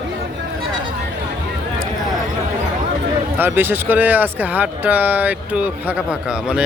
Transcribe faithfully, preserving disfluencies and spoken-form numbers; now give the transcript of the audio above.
আর বিশেষ করে আজকে হাটটা একটু ফাঁকা ফাঁকা, মানে।